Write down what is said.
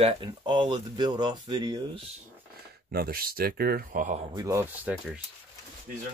That in all of the build-off videos. Another sticker. Oh, we love stickers. These are